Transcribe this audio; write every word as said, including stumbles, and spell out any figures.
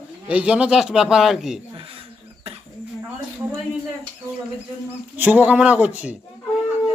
এই জন্য জাস্ট ব্যাপার আর কি। আমরা সবাই মিলে সৌরভের জন্য শুভকামনা করছি।